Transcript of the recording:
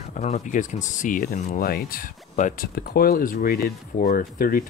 I don't know if you guys can see it in the light, but the coil is rated for 30 to